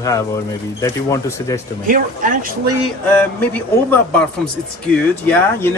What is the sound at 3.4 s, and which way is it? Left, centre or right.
Speech, centre.